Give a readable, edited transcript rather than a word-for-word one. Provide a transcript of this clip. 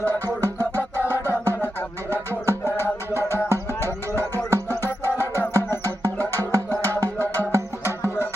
కొడుక పత్తాలట మన కప్పుల కొడుక రాజులట. కప్పుల కొడుక పత్తాలట మన కప్పుల కొడుక రాజులట.